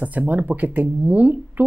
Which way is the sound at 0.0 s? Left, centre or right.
Right.